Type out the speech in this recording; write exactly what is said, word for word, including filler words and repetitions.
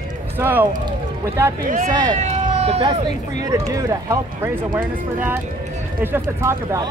So, with that being said, the best thing for you to do to help raise awareness for that is just to talk about it.